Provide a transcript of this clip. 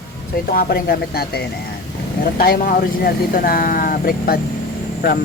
So ito nga pala yung gamit natin. Ayan. Meron tayong mga original dito na brake pad from